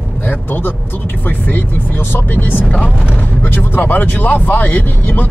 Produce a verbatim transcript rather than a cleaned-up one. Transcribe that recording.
Né? Toda, tudo que foi feito, enfim, eu só peguei esse carro, eu tive o trabalho de lavar ele e manter.